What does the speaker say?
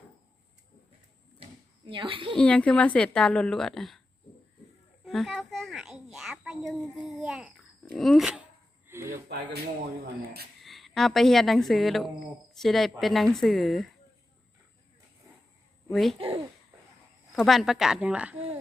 เหนียว อีหยังคือมาเสร็จตาหลวดๆอ่ะ เขาคือหายแยไปโรงเรียน บ่อยากไปก็โง่อยู่หั่นแหละ เอาไปเรียนหนังสือลูกสิได้เป็นหนังสืออุ้ยพอบ้านประกาศยังล่ะ